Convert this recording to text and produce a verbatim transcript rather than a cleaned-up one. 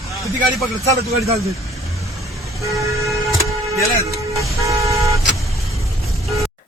किती गाडी पकड, चाल तू गाडी चालते. गेलाय.